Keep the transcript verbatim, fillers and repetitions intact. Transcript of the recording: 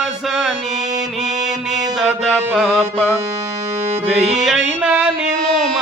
స ని ని ని the the ప ప. వెయ్యి అయినా నిన్ను.